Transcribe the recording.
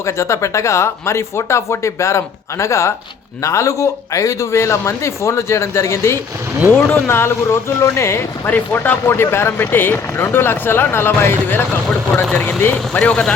ఒక జత పెట్టగా మరి పోటాపోటీ బేరం అనగా 4-5 వేల మంది ఫోన్లు చేయడం జరిగింది. 3-4 రోజుల్లోనే మరి పోటాపోటీ బేరం పెట్టి 2,45,000 అమ్ముడుపోవడం జరిగింది. మరి ఒక.